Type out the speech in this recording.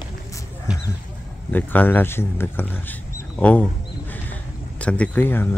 The color, the color. Oh, cantik ya.